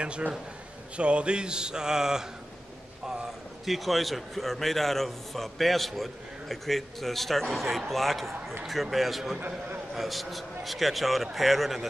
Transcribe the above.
So these decoys are made out of basswood. I start with a block of pure basswood, sketch out a pattern on the